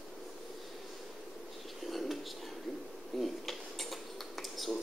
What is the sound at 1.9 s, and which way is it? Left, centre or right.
Whispering, centre.